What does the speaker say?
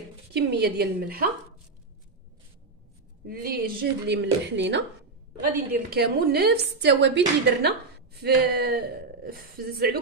كمية ديال الملحة اللي الجهد اللي ملح لينا. غادي ندير الكمون، نفس التوابل اللي درنا في الزعلوك.